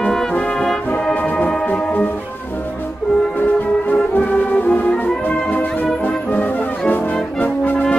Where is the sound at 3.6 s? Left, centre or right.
Left.